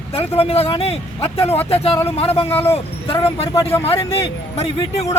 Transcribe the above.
దళితుల మీద కానీ హత్యలు, అత్యాచారాలు, మానభంగాలు జరగడం పరిపాటిగా మారింది. మరి వీటిని కూడా.